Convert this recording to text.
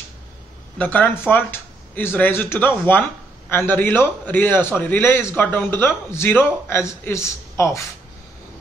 The current fault is raised to the 1 and the relay is got down to the 0 as it's off.